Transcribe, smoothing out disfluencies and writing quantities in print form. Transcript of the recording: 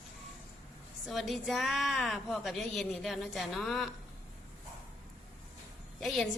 สวัสดีจ้า พ้อกับยายเย็นอีกแล้วเนาะจ้าเนาะ ยายเย็นสิ